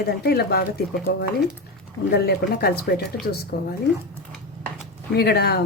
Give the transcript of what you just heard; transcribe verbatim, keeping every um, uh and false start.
లేదంటే ఇలా బాగా తిప్పుకోవాలి, ఉండలు లేకుండా కలిసిపోయేటట్టు చూసుకోవాలి. మీగడ.